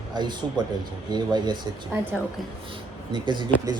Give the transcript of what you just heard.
આઈસુ પટેલ છે, AYSH. અચ્છા, okay. Nikesh જીજુ, પ્લીઝ.